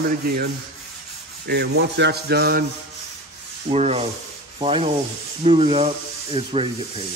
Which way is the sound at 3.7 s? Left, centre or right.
Right.